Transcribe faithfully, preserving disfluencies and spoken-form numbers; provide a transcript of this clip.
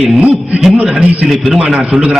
நூஹ். இன்னொரு ஹதீஸிலே பெருமானார் சொல்லுகிறார்.